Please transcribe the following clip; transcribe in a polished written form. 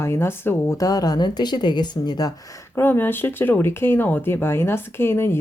마이너스 5다라는 뜻이 되겠습니다. 그러면 실제로 우리 k는 어디, 마이너스 k는